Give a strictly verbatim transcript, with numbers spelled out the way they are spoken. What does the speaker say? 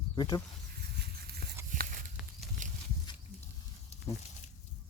விட்டு.